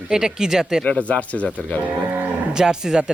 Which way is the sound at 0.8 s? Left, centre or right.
Left.